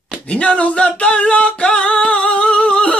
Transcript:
Niña, no seas tan loca.